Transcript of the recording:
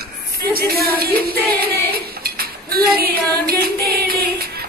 सजना बिन तेरे लगे आंगन टेढ़े।